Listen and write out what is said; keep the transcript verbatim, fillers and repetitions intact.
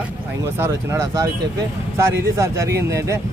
ఇంకో సార్ వచ్చినాడు. ఆ సార్కి చెప్పి, సార్ ఇది సార్ జరిగింది అంటే.